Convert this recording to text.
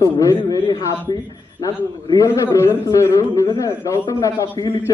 Very very happy. నాకు real గా brothers లేరు. నిజంగా గౌతమ్ నాకు ఆ ఫీల్ ఇచ్చే.